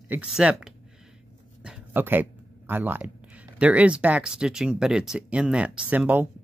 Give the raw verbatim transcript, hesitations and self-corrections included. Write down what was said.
Except, okay, I lied. There is backstitching, but it's in that symbol.